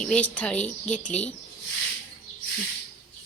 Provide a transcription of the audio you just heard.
Veg थाळी घेतली.